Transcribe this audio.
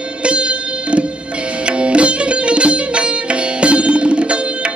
(no speech)